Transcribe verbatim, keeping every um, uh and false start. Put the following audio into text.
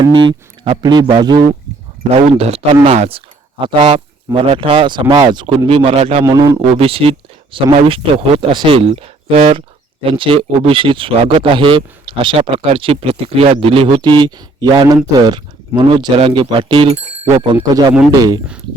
यांनी आपली बाजू लावून धरतानाच आता मराठा समाज कुणबी मराठा म्हणून ओबीसीत समाविष्ट होत असेल तर त्यांचे ओबीसीत स्वागत आहे, अशा प्रकारची प्रतिक्रिया दिली होती. यानंतर मनोज जरांगे पाटील व पंकजा मुंडे.